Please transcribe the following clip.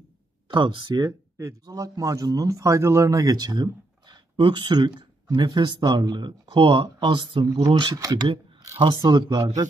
Tavsiye ediyorum. Kozalak macununun faydalarına geçelim. Öksürük, nefes darlığı, koa, astım, bronşit gibi hastalıklarda